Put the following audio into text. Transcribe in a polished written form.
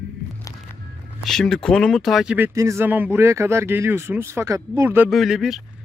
Şimdi konumu takip ettiğiniz zaman buraya kadar geliyorsunuz. Fakat burada böyle bir